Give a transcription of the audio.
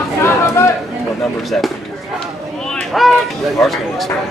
What number is that for you? Heart's gonna explode.